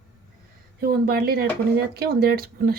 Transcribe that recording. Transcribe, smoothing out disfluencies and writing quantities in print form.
ಒಂದು ಬಾಣಲಿನ ಇಟ್ಕೊಂಡಿದ್ದೆ, ಅದಕ್ಕೆ 1-2 ಸ್ಪೂನಷ್ಟು.